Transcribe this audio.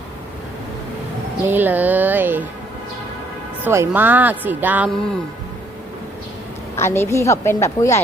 นี่เลย สวยมากสีดำ อันนี้พี่เขาเป็นแบบผู้ใหญ่